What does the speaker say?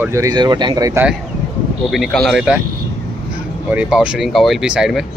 और जो reserve tank रहता है वो भी निकालना रहता है। और ये पावर स्टीयरिंग का ऑयल भी साइड में।